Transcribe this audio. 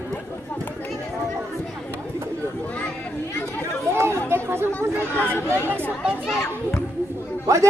Tem que fazer um controle pra. Vai.